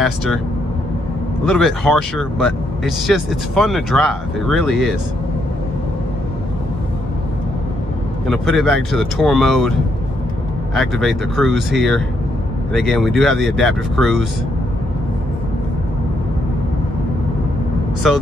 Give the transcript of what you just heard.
Faster, a little bit harsher, but it's fun to drive. It really is. Gonna put it back to the tour mode, activate the cruise here. And again, we do have the adaptive cruise. So